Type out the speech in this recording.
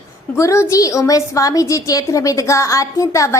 గురూజీ ఉమేష్ స్వామీజీ చేతుల మీదుగా అత్యంత